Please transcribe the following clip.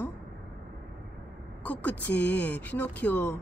코끝이 피노키오.